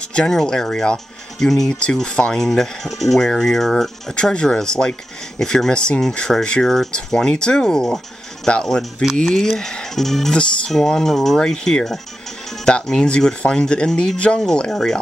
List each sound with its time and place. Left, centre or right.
0.1 s speech: centre
0.9 s speech: centre
4.1 s speech: centre